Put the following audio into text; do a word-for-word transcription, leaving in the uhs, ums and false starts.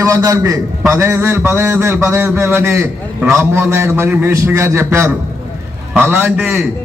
బంధానికి పదహైదు వేలు, పదహైదు వేలు, పదహైదు వేలు అని రామ్మోహన్ నాయుడు మరి మినిస్టర్ గారు చెప్పారు. అలాంటి.